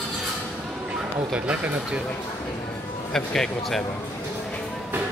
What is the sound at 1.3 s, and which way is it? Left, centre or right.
Speech, centre.